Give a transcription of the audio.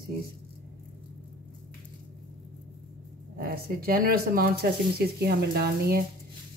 ऐसे generous amount sesame seeds की हमें डालनी है।